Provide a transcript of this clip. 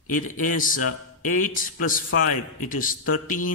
It is 8 plus 5, it is 13.